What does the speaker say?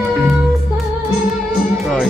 Rồi.